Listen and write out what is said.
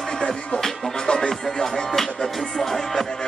Ni te digo, tomándote en serio a gente que te puso a gente.